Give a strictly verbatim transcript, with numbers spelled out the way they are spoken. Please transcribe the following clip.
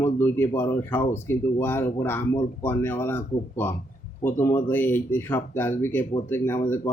দুইটি বড় সহজ, কিন্তু উহার উপর আমল করনেওয়ালা খুব কম। প্রথমত, এই সব তাসবিহকে প্রত্যেক নামাজে।